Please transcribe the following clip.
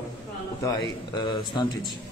U taj stančić.